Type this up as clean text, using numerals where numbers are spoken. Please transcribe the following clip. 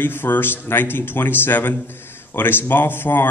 1st, 1927, on a small farm.